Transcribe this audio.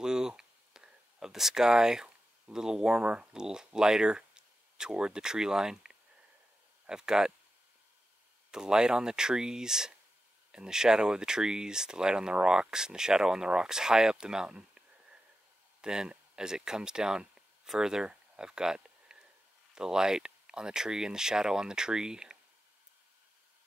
Blue of the sky, a little warmer, a little lighter toward the tree line. I've got the light on the trees and the shadow of the trees, the light on the rocks and the shadow on the rocks high up the mountain. Then as it comes down further, I've got the light on the tree and the shadow on the tree.